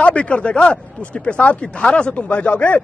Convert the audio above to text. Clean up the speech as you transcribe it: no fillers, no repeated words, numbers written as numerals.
भी कर देगा तो उसकी पेशाब की धारा से तुम बह जाओगे।